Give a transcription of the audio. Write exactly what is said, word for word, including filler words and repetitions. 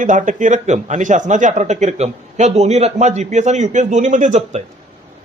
दहा टक्के रक्कम आणि शासनाची अठरा टक्के रक्कम, ह्या दोन्ही रकमा जीपीएस आणि युपीएस दोन्हीमध्ये जप्त आहेत.